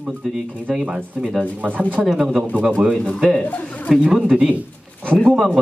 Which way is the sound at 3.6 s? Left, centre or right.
Left.